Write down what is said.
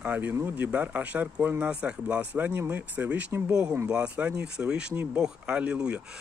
Авіну дібер ашер коль насех. Благословені ми Всевишнім Богом, благословені Всевишній Бог. Алілуя.